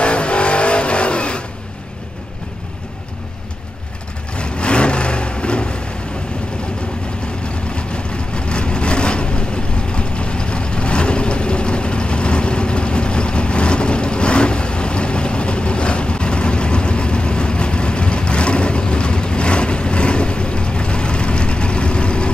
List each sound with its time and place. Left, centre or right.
0.0 s vehicle: left
4.4 s vehicle: left
7.7 s vehicle: left